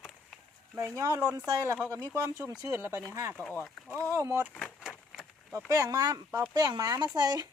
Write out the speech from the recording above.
ใบย่อลนใส่แล้วเขาก็มีความชุ่มชื้นแล้วบัดนี้ห้าก็ออก โอ้หมด เอาแป้งมาเอาแป้งหมามาใส่